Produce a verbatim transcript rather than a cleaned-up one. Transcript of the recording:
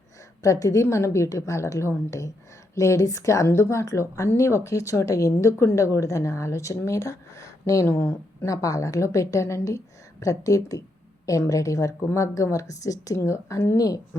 ప్రతిదీ మన బ్యూటీ పార్లర్లో ఉంటే లేడీస్కి అందుబాటులో అన్నీ ఒకే చోట ఎందుకు ఉండకూడదనే ఆలోచన మీద నేను నా పార్లర్లో పెట్టానండి. ప్రతిదీ ఎంబ్రాయిడరీ వర్క్, మగ్గం వర్క్, స్టిచ్చింగ్ అన్నీ.